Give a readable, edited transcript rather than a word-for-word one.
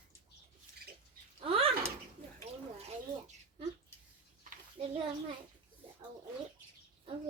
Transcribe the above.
อ๋อ เอาเหลือไอ้เนี่ย เดี๋ยวเลือกให้ เดี๋ยวเอาอันนี้ เอา